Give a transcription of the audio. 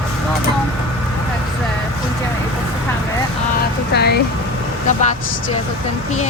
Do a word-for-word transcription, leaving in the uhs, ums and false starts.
Wodą, także pójdziemy i posłuchamy. A tutaj zobaczcie, to ten piękny.